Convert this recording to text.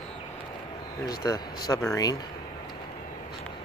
Here's the submarine.